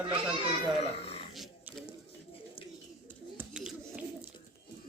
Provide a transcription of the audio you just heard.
सांगतो ठेवायला.